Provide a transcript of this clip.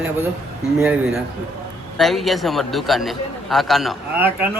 બધો મેળવી નાખ્યું. આવી ગયા છે અમારી દુકાને. આ કાનો. આ કાનો.